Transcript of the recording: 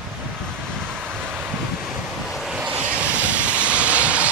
(no speech)